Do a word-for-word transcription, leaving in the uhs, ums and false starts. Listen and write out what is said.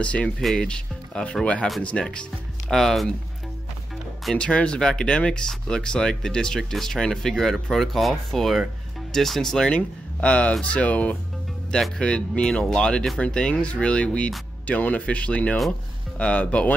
The same page uh, for what happens next. Um, in terms of academics, looks like the district is trying to figure out a protocol for distance learning. Uh, so that could mean a lot of different things. Really, we don't officially know. Uh, but one